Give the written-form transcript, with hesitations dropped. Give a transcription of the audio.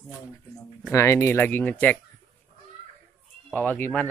Nah, ini lagi ngecek. Pak Wagiman